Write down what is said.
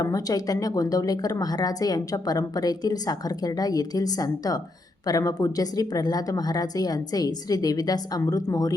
ब्रह्मचैतन्य गोंदवलेकर महाराज यांच्या परंपरेतील साखरखेर्डा येथील संत परमपूज्य श्री प्रल्हाद महाराज यांचे श्री देविदास अमृत मोहरी.